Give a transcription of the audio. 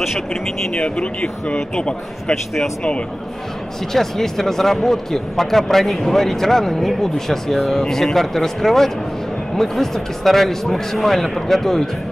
За счет применения других топок в качестве основы. Сейчас есть разработки, пока про них говорить рано, не буду сейчас я все карты раскрывать. Мы к выставке старались максимально подготовить.